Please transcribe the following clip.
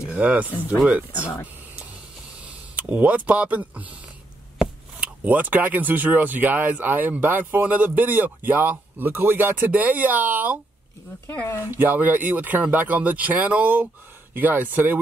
Yes, let's do it. What's poppin'? What's cracking, Sushiros, you guys? I am back for another video. Y'all, look who we got today, y'all. Eat with Karen. Y'all, we got Eat with Karen back on the channel. You guys, today we